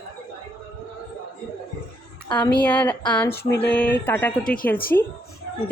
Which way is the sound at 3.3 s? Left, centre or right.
Left.